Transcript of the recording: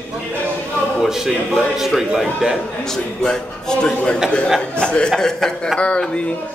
Boy Shay Black, straight like that. Shay Black, straight like that, like you said. Early.